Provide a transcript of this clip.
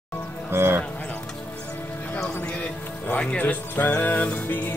There. I know. I get it. Trying to be.